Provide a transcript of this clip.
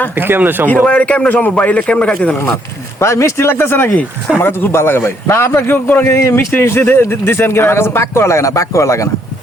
কেমনে সম্ভব? ভাই, এটা কেমনে সম্ভব ভাই? এটা কেমনে খাইতেছেন মাছ? ভাই, মিষ্টি লাগতেছে নাকি? আমার কাছে খুব ভালো লাগে ভাই। না, আপনার কি কোনো মিষ্টি মিষ্টি দিচ্ছেন কিনা? আমার কাছে পাক করা লাগে না, পাক করা লাগে না।